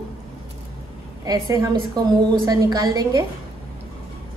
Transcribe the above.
ऐसे हम इसको मुंह से निकाल देंगे।